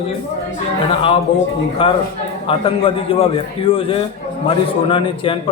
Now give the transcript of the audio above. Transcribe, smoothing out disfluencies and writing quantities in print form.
અને આ બહુ ખૂંખાર આતંકવાદી જેવા વ્યક્તિઓ છે. મારી સોનાની ચેન પણ.